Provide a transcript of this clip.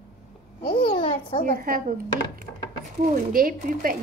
You have a big spoon. They prepared.